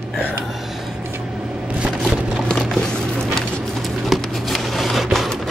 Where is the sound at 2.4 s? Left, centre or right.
Centre.